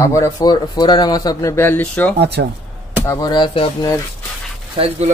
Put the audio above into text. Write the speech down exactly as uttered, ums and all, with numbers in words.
তারপরে four four আর M আছে আপনার বিয়াল্লিশশো। আচ্ছা। তারপরে আছে আপনার সাইজগুলো।